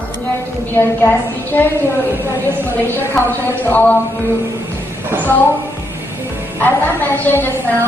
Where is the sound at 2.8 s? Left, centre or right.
Left.